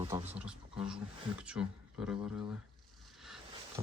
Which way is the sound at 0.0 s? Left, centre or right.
Centre.